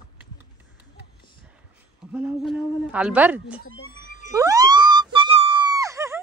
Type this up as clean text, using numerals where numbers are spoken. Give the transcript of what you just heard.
بلا بلا بلا. على البرد.